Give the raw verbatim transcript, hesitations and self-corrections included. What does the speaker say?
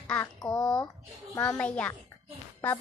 Ako mamaya.